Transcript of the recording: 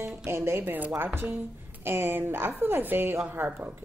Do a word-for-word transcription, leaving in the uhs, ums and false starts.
And they've been watching, and I feel like they are heartbroken.